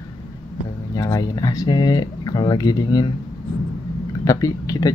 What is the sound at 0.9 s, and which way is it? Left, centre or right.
Speech, centre.